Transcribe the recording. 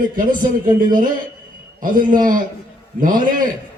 ಕನಸನ್ನು ಕಂಡಿದ್ದಾರೆ. ಅದನ್ನ ನಾನೇ.